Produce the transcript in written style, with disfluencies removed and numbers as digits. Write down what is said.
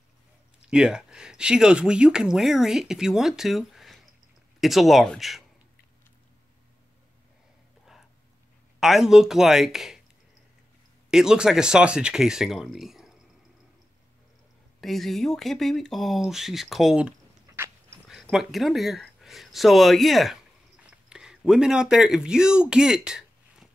Yeah. She goes, well, you can wear it if you want to. It's a large. I look like, it looks like a sausage casing on me. Daisy, are you okay, baby? Oh, she's cold. Come on, get under here. So, yeah. Women out there, if you get